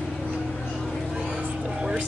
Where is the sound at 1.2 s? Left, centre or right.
Centre.